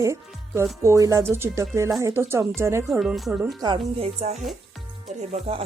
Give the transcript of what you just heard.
कोयला जो चिटकलेला आहे तो चमच्याने खरडून खरडून काढून घ्यायचा आहे. तर हे बघा.